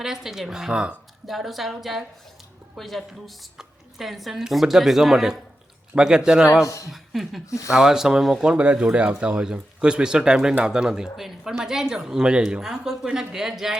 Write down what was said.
Fresh થઈ જાય mind. દાડો સારો જાય, કોઈ જાતનું ટેન્શન. બધા ભેગા મળે. બાકી અત્યારે આવા આવા સમયમાં કોણ બધા જોડે આવતા હોય છે? કોઈ સ્પેશિયલ ટાઈમ લઈને આવતા નથી. કોઈ નહીં, પણ મજા આવી જાવ. મજા આવી જાય. આમ કોઈ કોઈના ઘેર જાય.